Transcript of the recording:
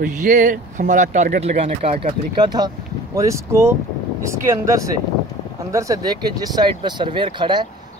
तो ये हमारा टारगेट लगाने का तरीका था। और इसको इसके अंदर से देख के जिस साइड पर सर्वेयर खड़ा है।